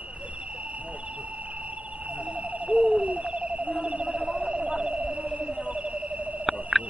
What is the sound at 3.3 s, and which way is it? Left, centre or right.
Cricket, right.